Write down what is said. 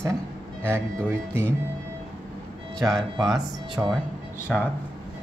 1 2 3 4 5 6 7।